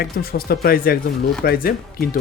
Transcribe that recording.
একদম সস্তা প্রাইসে, একদম লো প্রাইসে কিনতে।